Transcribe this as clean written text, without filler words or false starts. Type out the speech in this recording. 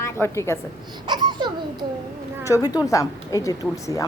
ও ঠিক আছে, ছবি তুলতাম, এই যে তুলছি।